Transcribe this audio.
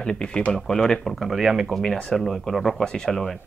Le pifié con los colores porque en realidad me conviene hacerlo de color rojo, así ya lo ven.